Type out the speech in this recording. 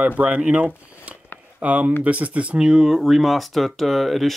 Brian Eno. This is this new remastered edition.